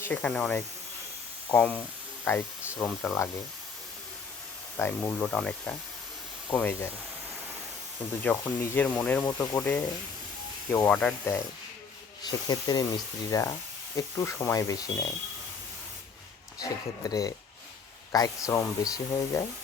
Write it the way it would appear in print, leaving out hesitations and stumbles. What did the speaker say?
সেখানে অনেক কম কায়িক শ্রমটা লাগে, তাই মূল্যটা অনেকটা কমে যায়। কিন্তু যখন নিজের মনের মতো করে কেউ অর্ডার দেয়, সেক্ষেত্রে মিস্ত্রিরা একটু সময় বেশি নেয়, সেক্ষেত্রে কায়িক শ্রম বেশি হয়ে যায়।